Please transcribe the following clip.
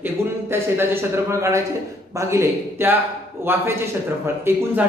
एकूण त्या शेताचे क्षेत्रफळ काढायचे भागिले त्या वाफ्याचे क्षेत्रफळ, एकूण.